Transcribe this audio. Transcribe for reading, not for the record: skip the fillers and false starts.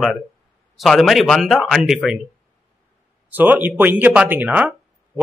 So அது மாதிரி வந்தா அன்டிஃபைன்டு. ஸோ இப்போ இங்க பாத்தீங்கன்னா